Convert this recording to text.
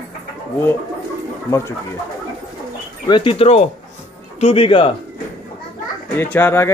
वो मर चुकी है। वे तितरो तू भी गा। ये चार आ गए।